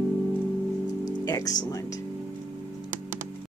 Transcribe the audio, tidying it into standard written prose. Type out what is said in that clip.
Excellent.